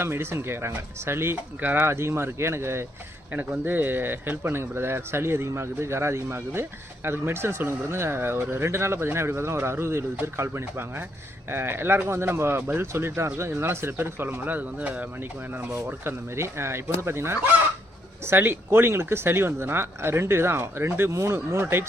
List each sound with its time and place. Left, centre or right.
0.0 s a man's voice: right
15.9 s a man's voice: right